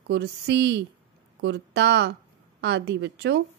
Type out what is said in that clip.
कुर्सी, कुर्ता आदि बच्चों।